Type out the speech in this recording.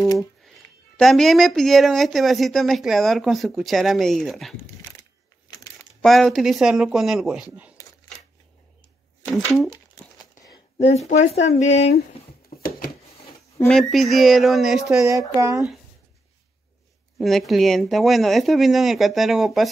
También me pidieron este vasito mezclador con su cuchara medidora para utilizarlo con el Wesner. Después también me pidieron esta de acá. Una clienta. Bueno, esto vino en el catálogo pasado.